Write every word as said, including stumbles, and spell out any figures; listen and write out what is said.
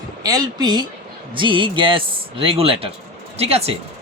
LPG gas regulator, ঠিক আছে?